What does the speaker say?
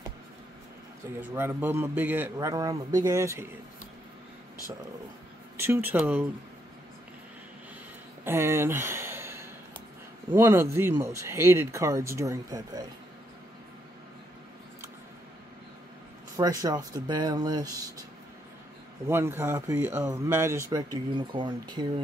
I think it's right above my big ass, right around my big ass head. So, two Toad, and one of the most hated cards during Pepe. Fresh off the ban list, one copy of Majespecter Unicorn Kirin.